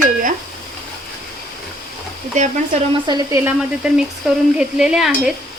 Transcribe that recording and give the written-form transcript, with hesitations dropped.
घेऊया. इथे आपण सर्व मसाले तेलामध्ये तर मिक्स करून घेतलेले आहेत.